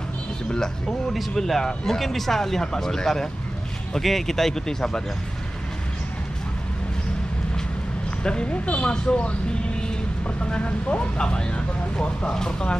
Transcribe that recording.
Di sebelah sih. Oh, di sebelah. Ya. Mungkin bisa lihat Pak Boleh. Sebentar ya. Oke, kita ikuti sahabat ya. Dan ini termasuk di pertengahan kota Pak ya? Pertengahan kota. Pertengahan.